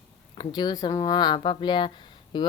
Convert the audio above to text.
जीवसमूह आपापल्या.